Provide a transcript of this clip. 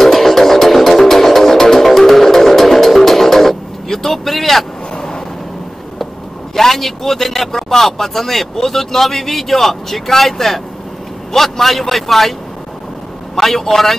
Ютуб, привіт! Я нікуди не пропав, пацани, будуть нові відео, чекайте. Вот маю Wi-Fi, маю Orange.